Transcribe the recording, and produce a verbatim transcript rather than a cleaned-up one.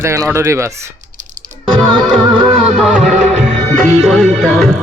দেখেন auto reverse. জীবনটা।